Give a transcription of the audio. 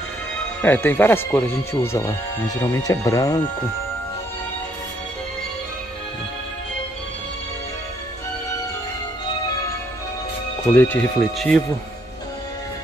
É, tem várias cores a gente usa lá, mas geralmente é branco. Colete refletivo.